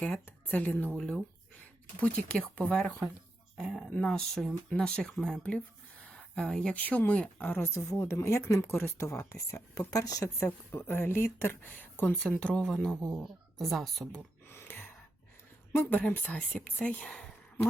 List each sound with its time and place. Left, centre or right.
0.3 s speech: left
0.9 s speech: centre
4.0 s speech: centre
4.7 s speech: centre
6.1 s a sound: centre
6.7 s speech: left
7.6 s speech: left
9.0 s speech: left
10.4 s speech: left
12.4 s speech: centre
13.1 s speech: centre
14.4 s a sound: left
15.7 s speech: left
16.9 s a sound: centre